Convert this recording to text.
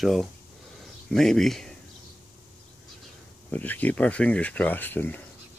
So maybe we'll just keep our fingers crossed and